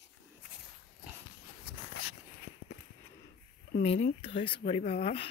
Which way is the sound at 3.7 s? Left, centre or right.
Left.